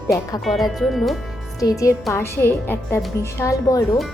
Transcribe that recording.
দেখা করার জন্য স্টেজের পাশে একটা বিশাল বড়।